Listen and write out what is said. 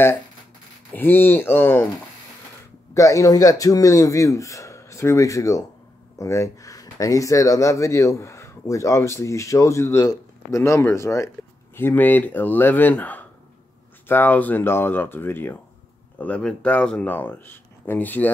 That he got, you know, he got 2 million views 3 weeks ago, okay? And he said on that video, which obviously he shows you the numbers, right? He made $11,000 off the video. $11,000. And you see that.